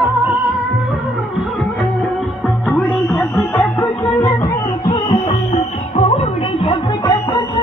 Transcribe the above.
उड़े जब जब जुल्फे तेरी, उड़े जब जब।